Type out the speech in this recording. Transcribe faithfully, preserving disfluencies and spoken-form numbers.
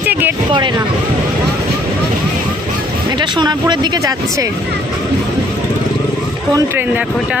Gate পড়ে না। এটা সোনারপুরের দিকে যাচ্ছে। কোন ট্রেন দেখো এটা।